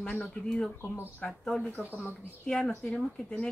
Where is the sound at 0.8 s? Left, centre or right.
Left.